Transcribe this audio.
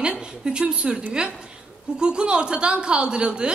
Hüküm sürdüğü, hukukun ortadan kaldırıldığı,